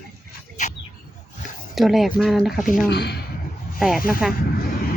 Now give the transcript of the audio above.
ตัวแรกมาแล้วนะคะพี่น้อง8นะคะ